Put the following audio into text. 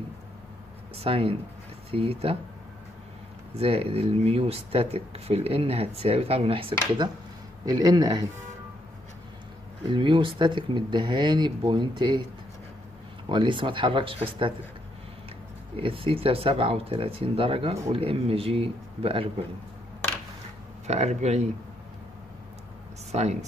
Sine theta زائد ال mu static في ال N هتساوي، تعالوا نحسب كده، ال N اهي، ال mu static مديهاني 0.8 ولا لسه ما اتحركش ف static، ال theta 37 درجة وال mg ب40، ف40 sine.